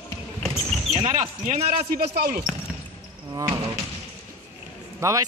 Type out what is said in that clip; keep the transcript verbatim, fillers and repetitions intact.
Nie na raz, nie na raz i bez faulu. No dobra. Dawaj.